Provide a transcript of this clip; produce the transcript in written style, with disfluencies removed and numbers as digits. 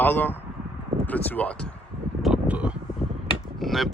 Працювати. Тобто не